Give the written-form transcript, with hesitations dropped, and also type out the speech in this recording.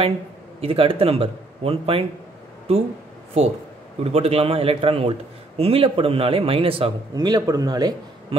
இதுக்கு அடுத்த நம்பர் 1.24 இப்படி போட்டுக்கலாமா? எலக்ட்ரான் வோல்ட் உமிழப்படும்னாலே மைனஸ் ஆகும், உமிழப்படும்னாலே.